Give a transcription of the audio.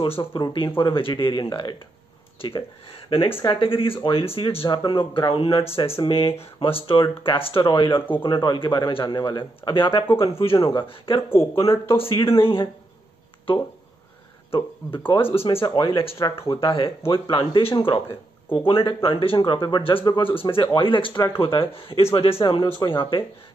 Source of protein for a vegetarian diet. ठीक है। The next category is oil seeds, जहां पे हम लोग groundnut, sesame, mustard, castor oil और कोकोनट ऑयल के बारे में जानने वाले हैं। अब यहाँ पे आपको कंफ्यूजन होगा कि यार कोकोनट तो सीड नहीं है, तो because उसमें से ऑयल एक्सट्रैक्ट होता है, वो एक प्लांटेशन क्रॉप है, कोकोनट एक प्लांटेशन क्रॉप है, but just because उसमें से ऑयल एक्सट्रैक्ट होता है, इस वजह से हमने उसको यहाँ पे